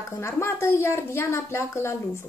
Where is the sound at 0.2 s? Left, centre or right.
Left.